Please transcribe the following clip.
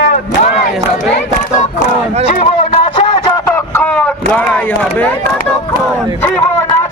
লড়াই হবে ততক্ষণ। জীবন আছে যতক্ষণ। লড়াই হবে ততক্ষণ। জীবন।